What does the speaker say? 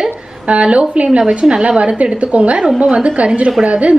Low ஃப்ளேமில் வச்சு நல்லா வறுத்து எடுத்துக்கோங்க. ரொம்ப வந்து கரிஞ்சிடக்கூடாது.